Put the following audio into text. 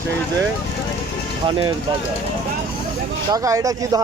এই যে ধানের বাজার। কাকা, এটা কি ধান?